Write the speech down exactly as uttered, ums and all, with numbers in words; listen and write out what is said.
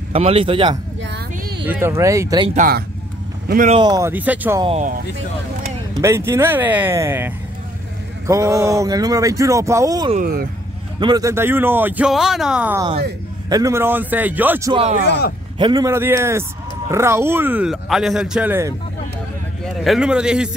¿Estamos listos ya? Ya. Sí. Listo, Rey, treinta. Número dieciocho. Listo. veintinueve. Con el número veintiuno, Paul. Número treinta y uno, Joana. El número once, Joshua. El número diez, Raúl, alias el Chele. El número diecisiete.